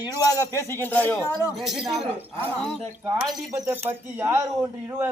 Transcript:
இழிவாக பேசுகின்றாயோ, இந்த காண்டிபத்தை பத்தி யார் ஒன்று இழிவாக.